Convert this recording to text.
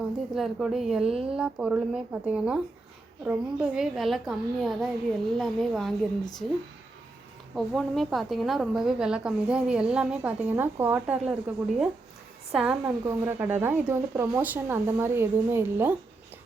வந்து இதில் இருக்கக்கூடிய எல்லா பொருளுமே பார்த்திங்கன்னா ரொம்பவே விலை கம்மியாக தான் இது எல்லாமே வாங்கியிருந்துச்சு. ஒவ்வொன்றுமே பார்த்திங்கன்னா ரொம்பவே விலை கம்மி தான். இது எல்லாமே பார்த்திங்கன்னா குவார்ட்டரில் இருக்கக்கூடிய சாம் அண்ட் கோங்கிற கடை தான். இது வந்து ப்ரொமோஷன் அந்த மாதிரி எதுவுமே இல்லை.